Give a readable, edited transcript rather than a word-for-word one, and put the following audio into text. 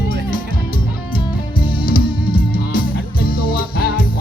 หากฉันเป็นตัวแทน